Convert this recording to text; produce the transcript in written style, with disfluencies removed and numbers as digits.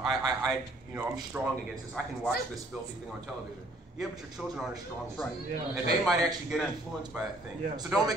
I'm strong against this. I can watch this filthy thing on television. Yeah, but your children aren't as strong as you. And they might actually get influenced by that thing. So don't make